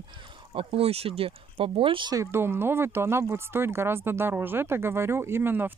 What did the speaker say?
площади побольше и дом новый, то она будет стоить гораздо дороже. Это говорю именно в